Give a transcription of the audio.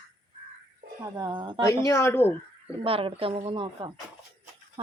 അതാ. ഇനി ആട് പോവും. വിറകെടുക്കാൻ പോകുമ്പോ നോക്കാം.